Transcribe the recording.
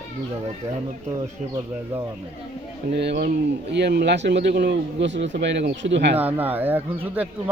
বোঝা যায়। তো এখনো তো সে পর্যায়ে যাওয়া নেই। মানে ইয়ে লাশের মধ্যে কোনো গোসল গোসল বা এরকম শুধু হাত? না না, এখন শুধু একটু।